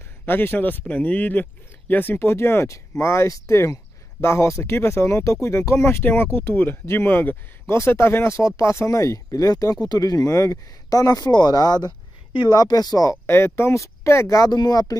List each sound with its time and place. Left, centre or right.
0.2 s speech: left
6.0 s speech: left
13.3 s speech: left
14.5 s speech: left